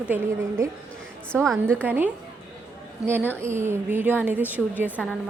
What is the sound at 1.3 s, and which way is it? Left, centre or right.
Speech, centre.